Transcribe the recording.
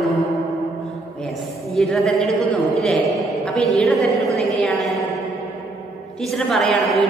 Yes, ലീഡറെ തിരഞ്ഞെടുക്കുന്നു ഇല്ലേ? അപ്പൊ ഈ ലീഡറെ തിരഞ്ഞെടുക്കുന്നത് എങ്ങനെയാണ്? ടീച്ചർ പറയാണ്.